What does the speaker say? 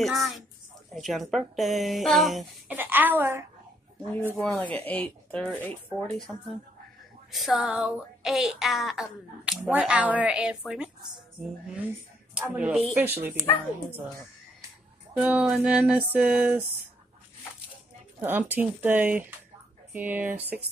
9. Adriana's birthday. Well, in an hour. He was born like at 8:30, 8:40 something. So 1 hour and 40 minutes. Mm-hmm. I'm gonna be officially be 9 years old. So, and then this is the umpteenth day here, 6.